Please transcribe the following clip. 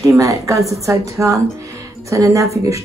Stimme die ganze Zeit hören. Seine nervige